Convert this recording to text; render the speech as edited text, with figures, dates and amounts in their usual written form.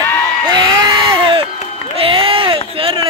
Seru.